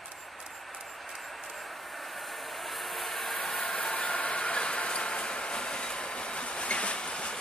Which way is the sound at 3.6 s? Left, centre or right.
Left.